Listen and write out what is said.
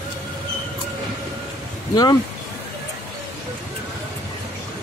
No.